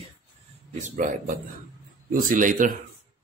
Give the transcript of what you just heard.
It's bright, but you'll see later.